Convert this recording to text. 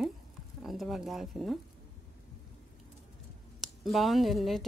అంత బాగా డాల్ఫిన్ బాగుందండి.